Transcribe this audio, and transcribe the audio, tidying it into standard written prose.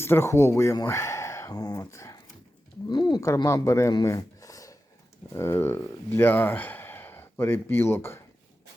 Страховуємо. От. Ну, корма беремо ми для перепілок.